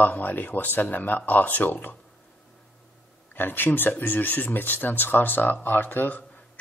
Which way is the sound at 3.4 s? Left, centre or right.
Left.